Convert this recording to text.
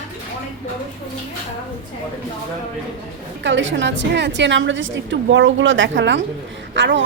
অনেক বড় শোরুমে তারা হচ্ছে একদম কালেকশন আছে। হ্যাঁ, চেন আমরা জাস্ট একটু বড়গুলো দেখালাম, আরও।